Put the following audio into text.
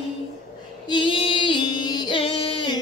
E.